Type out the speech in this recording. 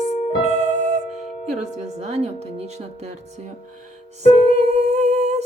Мі. І розв'язання в тонічну терцію. Сі.